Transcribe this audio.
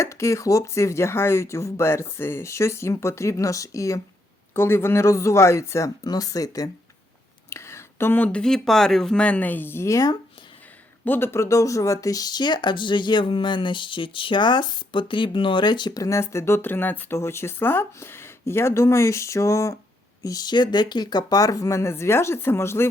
Хлопці вдягають в берці. Щось їм потрібно ж і коли вони роззуваються, носити. Тому дві пари в мене є. Буду продовжувати ще, адже є в мене ще час. Потрібно речі принести до 13 числа. Я думаю, що ще декілька пар в мене зв'яжеться, можливо.